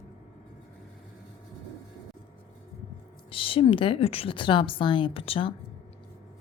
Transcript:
Şimdi üçlü trabzan yapacağım.